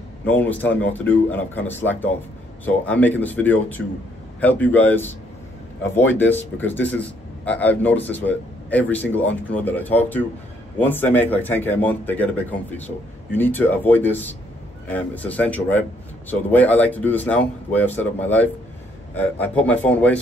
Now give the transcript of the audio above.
No one was telling me what to do, and I've kind of slacked off. So I'm making this video to help you guys avoid this, because this is, I've noticed this with every single entrepreneur that I talk to. Once they make like 10K a month, they get a bit comfy. So you need to avoid this. It's essential, right? So the way I like to do this now, the way I've set up my life, I put my phone away.